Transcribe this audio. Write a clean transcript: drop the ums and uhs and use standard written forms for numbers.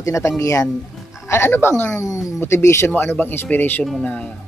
Tinatanggihan. Ano bang motivation mo? Ano bang inspiration mo na?